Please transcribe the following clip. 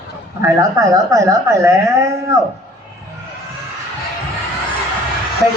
ตายแล้วตายแล้วตายแล้วตายแล้ว เป็น